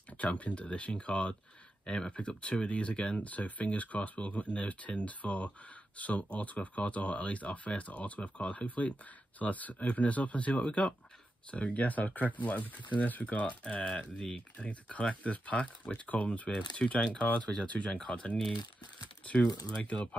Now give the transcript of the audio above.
Champions Edition card. I picked up two of these again, so fingers crossed we'll get in those tins for some autograph cards, or at least our first autograph card, hopefully. So let's open this up and see what we got. So yes, I was correct with what I predicted in this. We've got the, I think the collector's pack, which comes with two giant cards, which are two giant cards I need, two regular